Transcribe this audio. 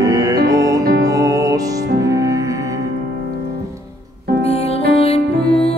Elon nosti. Milloin.